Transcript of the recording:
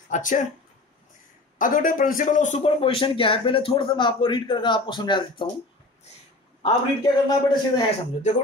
अच्छा, अब बेटे principle of superposition क्या है, पहले थोड़ा सा मैं आपको रीड करके आपको समझा देता हूँ। आप रीड क्या करना है बेटा, सीधे है समझो। देखो।